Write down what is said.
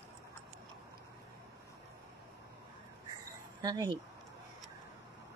Hi.